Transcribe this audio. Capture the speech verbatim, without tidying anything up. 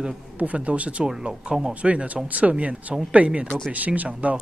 这个部分都是做镂空哦，所以呢，从侧面、从背面都可以欣赏到。